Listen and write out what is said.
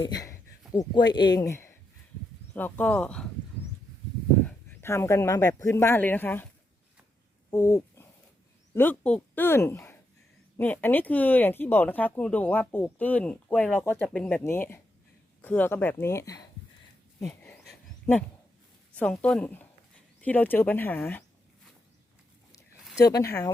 ปลูกกล้วยเองเนี่ย เราก็ ทำกันมาแบบพื้นบ้านเลยนะคะ ปลูก ลึกปลูกตื้น นี่อันนี้คืออย่างที่บอกนะคะ คุณดูบอกว่าปลูกตื้น กล้วยเราก็จะเป็นแบบนี้ เครือก็แบบนี้ นี่ นั่น สองต้น ที่เราเจอปัญหา